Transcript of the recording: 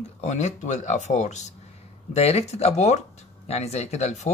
On it with a force directed upward، يعني زي كده.